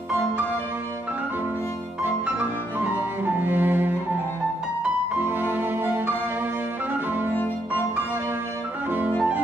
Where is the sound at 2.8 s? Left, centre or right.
Right.